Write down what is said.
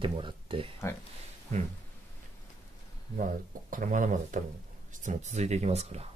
てもらって、はい。うん。まあ、ここからまだまだ多分質問続いていきますから。